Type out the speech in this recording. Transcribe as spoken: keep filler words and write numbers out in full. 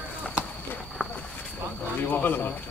わかんなくなって。